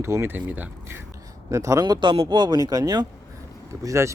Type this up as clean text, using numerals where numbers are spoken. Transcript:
도움이 됩니다. 네, 다른 것도 한번 뽑아 보니까요. 보시다시피.